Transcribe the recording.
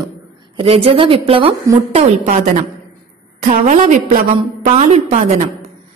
രജത വിപ്ലവം മുട്ട ഉൽപാദനം. ധവള വിപ്ലവം പാലുൽപാദനം.